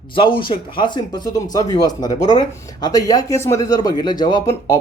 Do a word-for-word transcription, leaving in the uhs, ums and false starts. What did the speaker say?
जाऊ शकतं. हा सिम्पलचा तुमचा व्ह्यू असणार आहे, बरोबर आहे. आता या केसमध्ये जर बघितलं, जेव्हा आपण.